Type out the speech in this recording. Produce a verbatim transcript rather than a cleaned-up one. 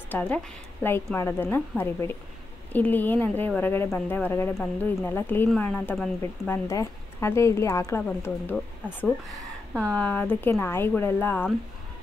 ಇಷ್ಟ ಆದರೆ ಲೈಕ್ ಮಾಡೋದನ್ನು ಮರಿಬೇಡಿ. ಇಲ್ಲಿ ಏನಂದರೆ ಹೊರಗಡೆ ಬಂದೆ, ಹೊರಗಡೆ ಬಂದು ಇದನ್ನೆಲ್ಲ ಕ್ಲೀನ್ ಮಾಡೋಣ ಅಂತ ಬಂದುಬಿಟ್ಟು ಬಂದೆ. ಆದರೆ ಇಲ್ಲಿ ಆಕಳ ಬಂತು ಒಂದು ಹಸು. ಅದಕ್ಕೆ ನಾಯಿಗಳೆಲ್ಲ.